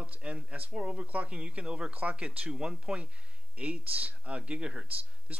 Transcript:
And as for overclocking, you can overclock it to 1.8 gigahertz. This